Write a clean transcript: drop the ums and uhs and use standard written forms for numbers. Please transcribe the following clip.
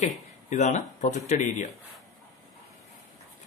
Okay, ഇതാണ് projected area.